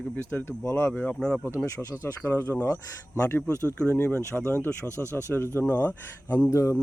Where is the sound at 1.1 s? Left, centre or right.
Centre.